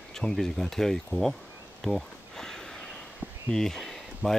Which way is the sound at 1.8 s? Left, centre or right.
Centre.